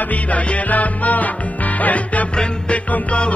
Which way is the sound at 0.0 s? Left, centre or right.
Left.